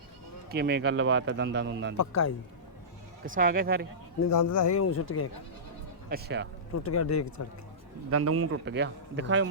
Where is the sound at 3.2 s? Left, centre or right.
Centre.